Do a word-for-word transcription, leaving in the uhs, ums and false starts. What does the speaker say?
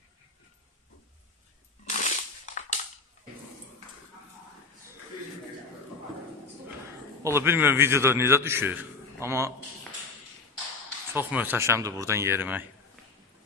Valla bilmirəm videoda necə düşür, amma çox möhtəşəmdir buradan yerimək.